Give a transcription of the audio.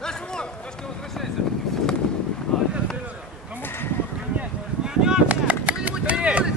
Лешка, возвращайся.